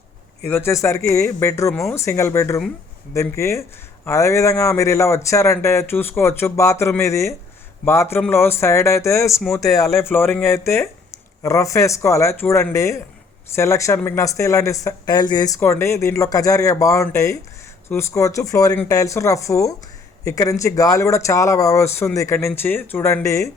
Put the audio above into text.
ఇది వచ్చేసరికి bedroom, single bedroom దీనికి. అదేవిధంగా మీరు ఇలా వచ్చారంటే చూసుకోవచ్చు బాత్రూమ్. ఇది బాత్రూంలో సైడ్ అయితే స్మూత్ వేయాలి, ఫ్లోరింగ్ అయితే రఫ్ వేసుకోవాలి. చూడండి సెలక్షన్ మీకు నచ్చితే ఇలాంటి టైల్స్ వేసుకోండి. దీంట్లో కజారియా బాగుంటాయి, చూసుకోవచ్చు. Flooring tiles rough. ఇక్కడ నుంచి గాలి కూడా చాలా బాగా వస్తుంది ఇక్కడ నుంచి చూడండి.